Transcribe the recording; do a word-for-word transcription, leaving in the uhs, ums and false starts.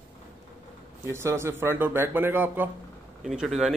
इस तरह से फ्रंट और बैक बनेगा आपका। ये नीचे डिजाइनिंग।